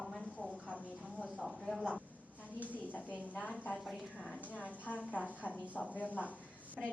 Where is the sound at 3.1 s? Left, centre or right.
Left.